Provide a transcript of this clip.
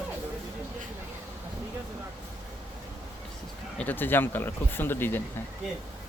এটা হচ্ছে জাম কালার, খুব সুন্দর ডিজাইন। হ্যাঁ।